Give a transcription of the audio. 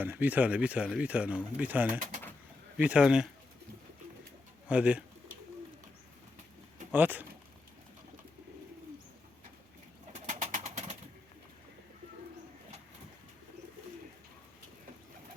Bir tane, bir tane, bir tane oğlum. Bir tane. Bir tane. Hadi. At.